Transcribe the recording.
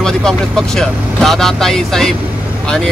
राष्ट्रवादी काँग्रेस पक्ष दादा ताई साहेब आणि.